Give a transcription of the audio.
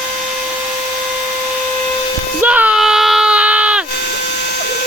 Za!